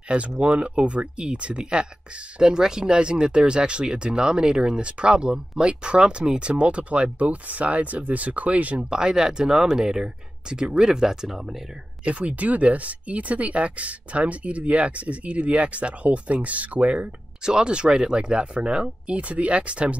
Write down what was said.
as 1 over e to the x. Then recognizing that there is actually a denominator in this problem might prompt me to multiply both sides of this equation by that denominator to get rid of that denominator. If we do this, e to the x times e to the x is e to the x, that whole thing squared. So I'll just write it like that for now. E to the x times